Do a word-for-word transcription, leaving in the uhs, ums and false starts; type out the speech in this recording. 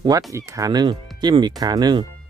วัดอีกขาหนึ่งจิ้มอีกขาหนึ่ง